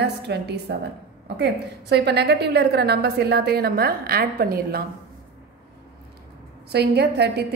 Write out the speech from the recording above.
-27. Okay, so இப்போ நெகட்டிவ்ல இருக்கிற numbers எல்லாத்தையும் நம்ம ஆட் பண்ணிடலாம். ஸோ இங்கே 33.